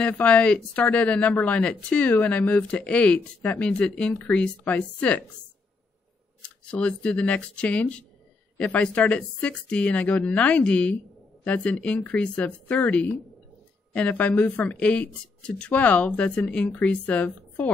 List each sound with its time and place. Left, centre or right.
0.0 s speech: centre
6.6 s speech: centre